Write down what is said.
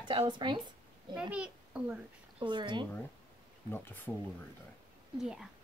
To Alice Springs? Yeah. Maybe Uluru. Uluru. Uluru. Not to Foolaroo though. Yeah.